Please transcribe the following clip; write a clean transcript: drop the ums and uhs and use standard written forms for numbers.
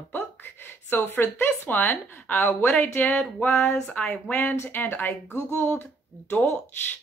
Book. So for this one, what I did was I went and I Googled Dolch.